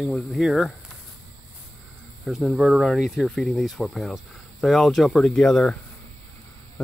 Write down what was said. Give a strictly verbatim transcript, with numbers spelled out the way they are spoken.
Was here. There's an inverter underneath here feeding these four panels. They all jumper together.